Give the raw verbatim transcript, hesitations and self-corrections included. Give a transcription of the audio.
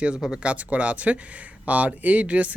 ভাবে কাজ করা আছে। আর এই ড্রেস।